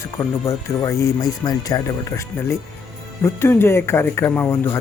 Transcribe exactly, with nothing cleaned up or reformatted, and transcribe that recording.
ಕೊಂಡು ಬರುತ್ತಿರುವ ಈ ಮೈ ಸ್ಮೈಲ್ ಚಾರಿಟಬಲ್ ಟ್ರಸ್ಟ್ನಲ್ಲಿ ಮೃತ್ಯುಂಜಯ ಕಾರ್ಯಕ್ರಮ ಒಂದು.